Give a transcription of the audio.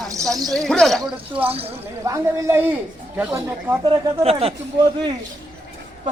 தந்தை கொடுத்து வாங்கவில்லை. வாங்கவில்லை. உன்னை கதற கதற அடிக்கும் போது.